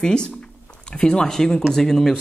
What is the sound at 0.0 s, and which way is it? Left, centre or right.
Speech, centre.